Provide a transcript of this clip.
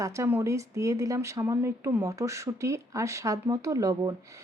কাঁচামরিচ, দিয়ে দিলাম সামান্য একটু মটরশুঁটি আর স্বাদ মতো লবণ।